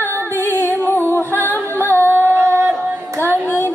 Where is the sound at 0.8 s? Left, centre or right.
Left.